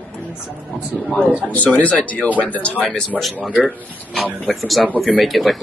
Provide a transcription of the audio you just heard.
So it is ideal when the time is much longer. Like for example, if you make it like